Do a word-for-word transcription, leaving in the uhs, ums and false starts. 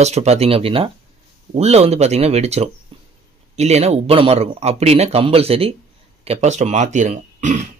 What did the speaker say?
Capacitor பார்த்தீங்க அப்படின்னா உள்ளே வந்து பார்த்தீங்கன்னா வெடிச்சிரும், இல்லைன்னா உப்பன மாதிரி இருக்கும். அப்படின்னா கம்பல்சரி கெப்பாசிட்டர் மாற்றிடுங்க.